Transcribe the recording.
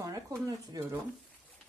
Sonra kolunu ütülüyorum.